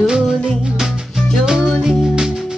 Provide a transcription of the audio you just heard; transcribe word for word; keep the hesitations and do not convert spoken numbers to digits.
Jolene, Jolene.